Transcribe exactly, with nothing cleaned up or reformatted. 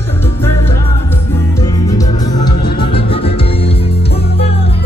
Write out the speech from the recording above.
De las.